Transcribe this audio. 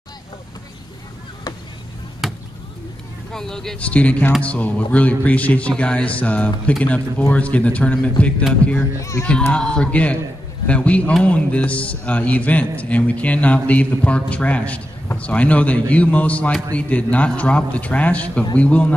Come on, Logan. Student Council, we really appreciate you guys picking up the boards, getting the tournament picked up here. We cannot forget that we own this event and we cannot leave the park trashed. So I know that you most likely did not drop the trash, but we will not.